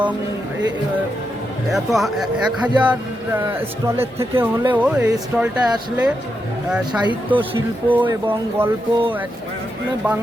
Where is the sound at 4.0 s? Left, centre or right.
Centre.